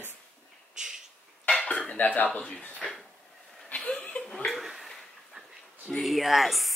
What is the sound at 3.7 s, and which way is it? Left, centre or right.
Chuckle, centre.